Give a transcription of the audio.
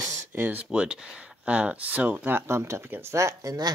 This is wood. So that bumped up against that, and that.